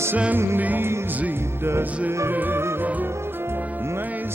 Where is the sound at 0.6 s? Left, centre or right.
Right.